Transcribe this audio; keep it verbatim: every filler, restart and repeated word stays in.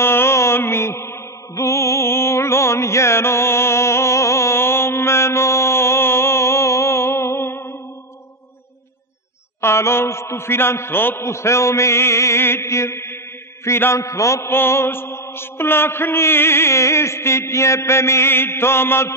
Δούλον γενόμενον. Αλλός του φιλανθρώπου Θεομήτηρ, φιλανθρώπος σπλαχνίστη τη επεμήτωμα.